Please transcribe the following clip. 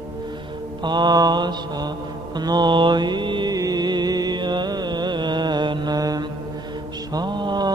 Πάσα πνοή.